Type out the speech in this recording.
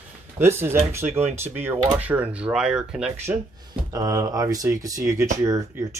This is actually going to be your washer and dryer connection. Obviously, you can see you get your